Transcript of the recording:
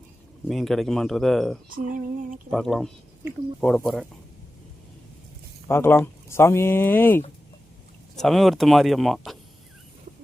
மீன் கிடைக்குமான்றதை சின்ன மீன் நினைக்கிறேன். பார்க்கலாம். போட போகிறேன், பார்க்கலாம். சாமியே, சமயபுரத்து மாரியம்மா.